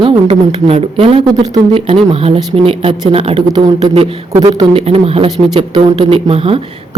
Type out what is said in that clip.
ఉండమంటున్నాడు. ఎలా కుదురుతుంది అని మహాలక్ష్మిని అర్చన అడుగుతూ ఉంటుంది. కుదురుతుంది అని మహాలక్ష్మి చెప్తూ ఉంటుంది. మహా,